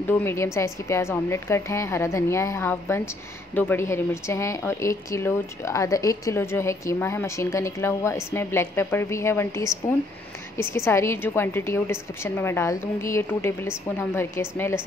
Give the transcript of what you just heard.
2 medium size की प्याज omelette cut हैं, हरा धनिया है हाफ बंच, 2 बड़ी हरी मिर्चें हैं और 1 किलो जो है कीमा है मशीन का निकला हुआ। इसमें ब्लैक पेपर भी है 1 टीस्पून। इसकी सारी जो क्वांटिटी है वो डिस्क्रिप्शन में मैं डाल दूँगी। ये 2 टेबल स्पून हम भर के इसमें लहसुन।